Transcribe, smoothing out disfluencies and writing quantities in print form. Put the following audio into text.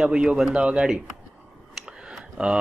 अब योभन्दा अगाडि।